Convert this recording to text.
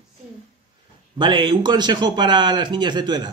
Sí. Vale, un consejo para las niñas de tu edad.